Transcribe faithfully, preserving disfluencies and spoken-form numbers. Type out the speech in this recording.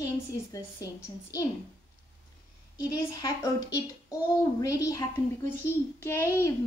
Tense is this sentence in? It is hap- it already happened because he gave.